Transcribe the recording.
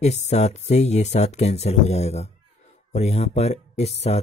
इस 7 से ये 7 कैंसिल हो जाएगा और यहाँ पर इस 7।